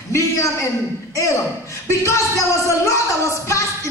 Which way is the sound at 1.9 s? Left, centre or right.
Left.